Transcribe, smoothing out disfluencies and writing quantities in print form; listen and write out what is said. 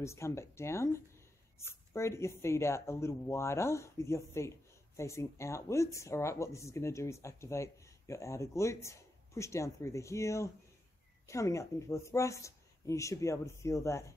Is come back down, spread your feet out a little wider with your feet facing outwards. All right, what this is going to do is activate your outer glutes, push down through the heel, coming up into a thrust, and you should be able to feel that.